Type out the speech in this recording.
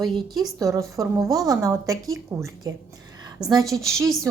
Своє тісто розформувала на отакі кульки. Значить, 6.